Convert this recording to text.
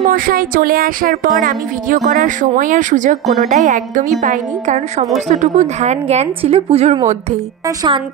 মশাই চলে আসার পর আমি ভিডিও করার সময় আর সুযোগ কোনোটাই একদমই পাইনি, কারণ সমস্তটুকু ধ্যান জ্ঞান ছিল পুজোর মধ্যেই। শান্ত।